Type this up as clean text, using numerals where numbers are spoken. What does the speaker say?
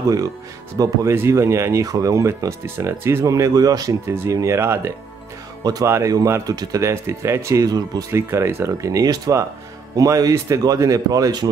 Zbog povezivanja njihove umetnosti sa nacizmom, nego još intenzivnije rade. Otvaraju u martu 43. izložbu slikara iz zarobljeništva, u maju iste godine prolećnu.